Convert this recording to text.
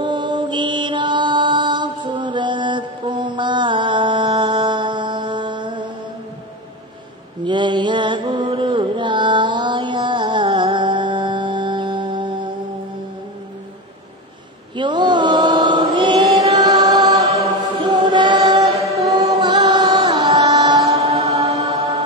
Yogi Ram Surat Kumar Jaya Guru Raya. Yogi Ram Surat Kumar.